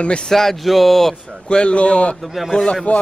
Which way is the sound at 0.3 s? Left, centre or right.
Centre.